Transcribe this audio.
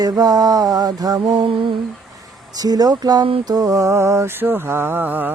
বাঁধা মন ছিল ক্লান্ত অসহায়।